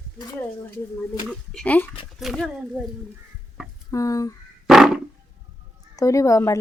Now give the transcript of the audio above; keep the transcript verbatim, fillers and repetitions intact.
ഏ ആ, തൊലി പോകാൻ പാടില്ല.